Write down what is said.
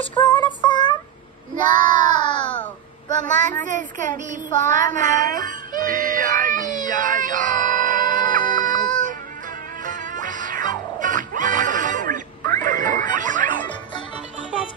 Grow on a farm? No, but monsters can be farmers. E-I-E-I-O. That's